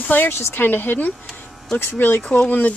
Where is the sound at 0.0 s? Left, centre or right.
Left.